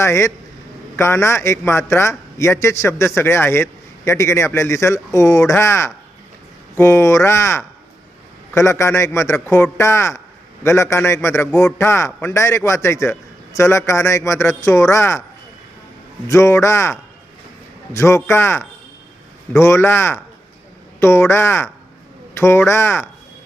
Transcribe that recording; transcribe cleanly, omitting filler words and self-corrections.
आहेत. काना एक मात्रा याचेच शब्द सगळे आहेत. या ठिकाणी आपल्याला दिसेल ओढा, कोरा, खला काना एक मात्रा खोटा, गला काना एक मात्रा गोठा, पण डायरेक्ट वाचायचं. चला काना एक मात्रा चोरा, जोडा, झोका, ढोला, तोडा, थोडा.